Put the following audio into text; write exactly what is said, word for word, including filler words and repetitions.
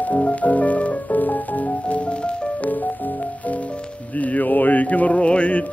די אויגן רויט.